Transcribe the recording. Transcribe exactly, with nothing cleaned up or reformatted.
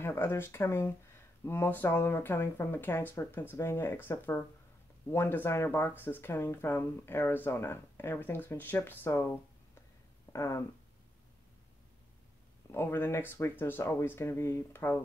Have others coming. Most all of them are coming from Mechanicsburg, Pennsylvania, except for one designer box is coming from Arizona. Everything's been shipped, so um, over the next week there's always gonna be probably